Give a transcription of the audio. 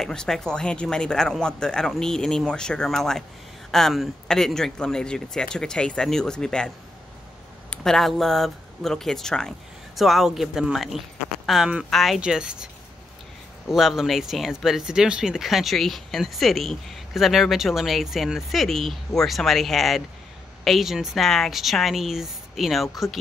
And respectful. I'll hand you money, but I don't need any more sugar in my life. I didn't drink the lemonade, as you can see. I took a taste. I knew it was gonna be bad. But I love little kids trying, so I will give them money. I just love lemonade stands, but it's the difference between the country and the city, because I've never been to a lemonade stand in the city where somebody had Asian snacks, Chinese, you know, cookies.